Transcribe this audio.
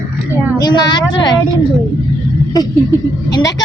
ഇത് മാത്രം. എന്തൊക്കെ.